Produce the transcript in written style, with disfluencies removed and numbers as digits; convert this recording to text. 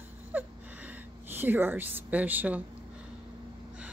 You are special.